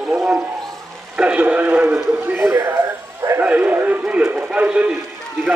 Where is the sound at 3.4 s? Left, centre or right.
Right.